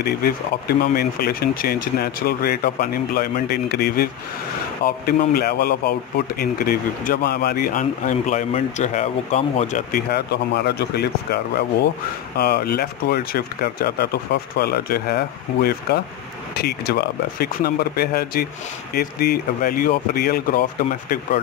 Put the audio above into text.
Increases, optimum inflation change, natural rate of unemployment increases, optimum level of output increases. जब हमारी unemployment जो है वो कम हो जाती है तो हमारा जो फिलिप्स कर्व है वो लेफ्टवर्ड शिफ्ट कर जाता है। तो फर्स्ट वाला जो है वो इसका ठीक जवाब है। 6 नंबर पे है जी, if the value of real gross domestic